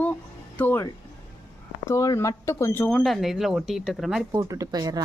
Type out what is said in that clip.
தோல் மட்டும் கொஞ்சோண்டு அந்த இதில் ஒட்டிக்கிட்டு இருக்கிற மாதிரி போட்டுட்டு போயிடுறாங்க.